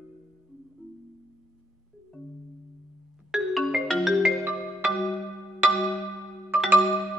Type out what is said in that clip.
(no speech)